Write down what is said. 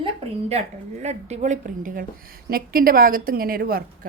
പ്രിന്റാട്ടോ, നല്ല അടിപൊളി പ്രിന്റുകൾ. നെക്കിന്റെ ഭാഗത്ത് ഇങ്ങനെ ഒരു വർക്ക്.